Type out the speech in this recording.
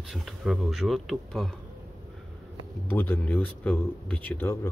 Sam to probao u životu, pa budem li uspeo, bit će dobro.